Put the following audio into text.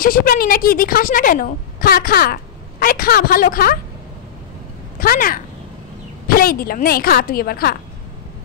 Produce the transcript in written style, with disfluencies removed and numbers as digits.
শশী প্রাণী নাকি? তুই খাস না কেন? খা খা, আরে খা, ভালো খা, খা না, ফেলেই দিলাম। নে খা তুই এবার খা।